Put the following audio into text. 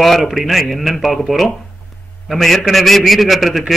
பார் அப்படின்னா என்னன்னு பார்க்க போறோம். நம்ம ஏற்கனவே வீடு கட்டுறதுக்கு